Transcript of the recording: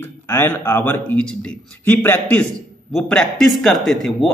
An hour each day. He practice, वो practice करते थे, वो।